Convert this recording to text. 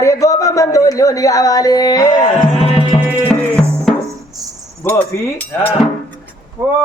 గోపమందు కావాలి. గోపి. ఓ.